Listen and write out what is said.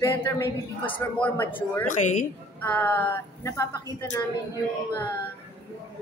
Better maybe because we're more mature. Napapakita namin yung